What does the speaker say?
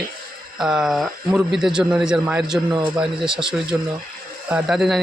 মুরব্বীদের জন্য, নিজের মায়ের জন্য বা নিজের শাশুড়ির জন্য, দাদি নানি।